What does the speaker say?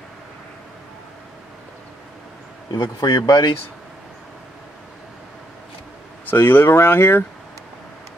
You looking for your buddies? So you live around here?